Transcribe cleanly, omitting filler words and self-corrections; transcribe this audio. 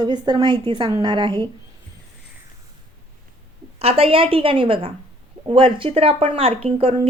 सविस्तर माहिती सांगणार आहे. आता या ठिकाणी बघा, वरची तर आपण मार्किंग करून.